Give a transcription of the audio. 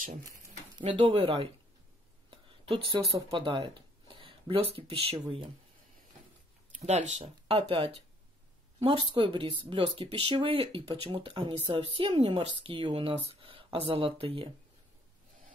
Медовый рай. Тут все совпадает. Блески пищевые. Дальше. Опять морской бриз. Блески пищевые. И почему-то они совсем не морские у нас, а золотые.